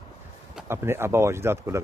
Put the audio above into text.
अपने आबा अजदाद को लगा।